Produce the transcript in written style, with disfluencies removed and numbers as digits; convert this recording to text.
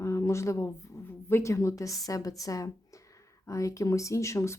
Можливо, витягнути з себе це якимось іншим.